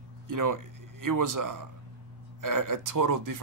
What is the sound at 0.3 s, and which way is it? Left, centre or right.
A man's voice, right.